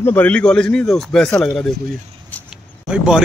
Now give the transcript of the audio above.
Bareilly college नहीं तो वैसा लग रहा है देखो ये भाई। बारिश।